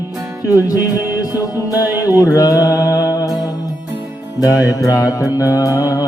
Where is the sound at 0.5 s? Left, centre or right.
Left.